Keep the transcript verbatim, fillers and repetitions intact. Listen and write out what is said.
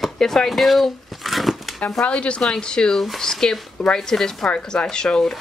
If I do, I'm probably just going to skip right to this part because I showed.